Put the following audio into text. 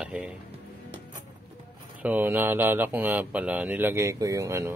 So, naalala ko nga pala, nilagay ko yung ano,